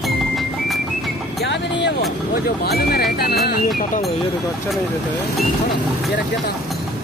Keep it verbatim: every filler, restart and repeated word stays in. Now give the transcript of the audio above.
क्या भी नहीं है वो वो जो बालू में रहता ना। ये कटा हुआ है, ये देखो अच्छा नहीं रहता है। ये रख देता हूँ।